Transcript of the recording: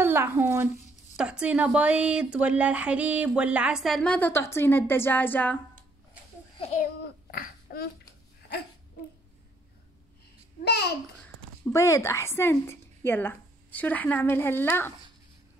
طلع هون، تعطينا بيض ولا الحليب ولا عسل؟ ماذا تعطينا الدجاجة؟ بيض. بيض، أحسنت. يلا شو رح نعمل هلأ؟